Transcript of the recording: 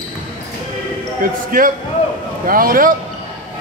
Good skip. Dial it up.